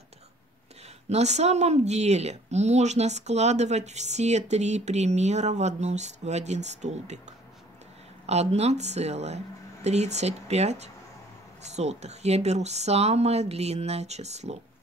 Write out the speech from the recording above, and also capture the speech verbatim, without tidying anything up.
На самом деле можно складывать все три примера в, одну, в один столбик. одна целая тридцать пять сотых. Я беру самое длинное число.